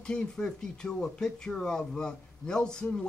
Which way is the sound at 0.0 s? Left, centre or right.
Centre.